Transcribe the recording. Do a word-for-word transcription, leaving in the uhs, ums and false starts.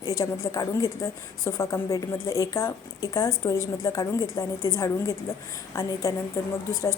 याच्यामधलं काढून घेतलं, sofa cum बेडमधलं एका एका स्टोरेजमधलं काढून घेतलं आणि ते झाडून घेतलं. आणि त्यानंतर मग दुसऱ्या.